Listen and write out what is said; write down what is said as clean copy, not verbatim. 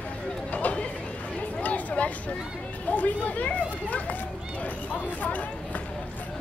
Oh, we were there?